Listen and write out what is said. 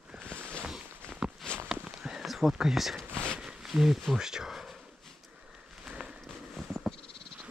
Сфоткаюсь і відпущу.